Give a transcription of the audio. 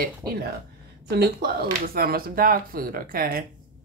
You know, some new clothes or something, or some dog food, okay?